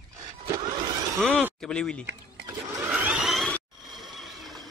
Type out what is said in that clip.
Ke bale wili.